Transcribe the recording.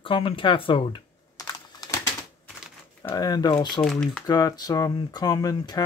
Common cathode. And also we've got some common